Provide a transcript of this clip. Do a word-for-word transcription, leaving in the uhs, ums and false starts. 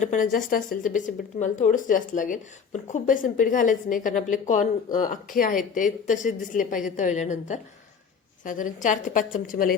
जास्त असेल तर बेसन पीठ तुम्हाला थोडंसं जास्त लागेल, पण खूप बेसन पीठ घालायचं नाही, कारण आपले कॉर्न अख्खे आहेत ते तसेच दिसले पाहिजे तळल्यानंतर. साधारण चार ते पाच चमचे मला.